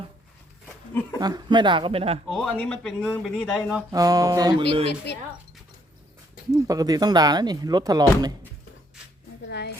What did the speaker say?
อ่ะไม่ด่าก็ไม่ด่า โอ้อันนี้มันเป็นเงื้องไปนี่ได้เนาะ อ๋อ ตกใจหมดเลย ปิดปิด ปกติต้องด่านะนี่รถถลอกนี่ ไม่เป็นไร